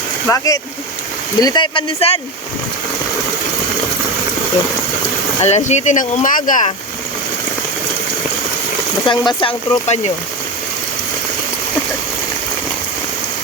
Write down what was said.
Bakit? Bili tayo pandesal. So, alas 7 ng umaga. Basang-basa ang tropa nyo.